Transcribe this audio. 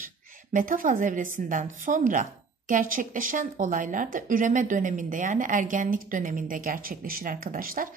Metafaz evresinden sonra gerçekleşen olaylar da üreme döneminde, yani ergenlik döneminde gerçekleşir arkadaşlar.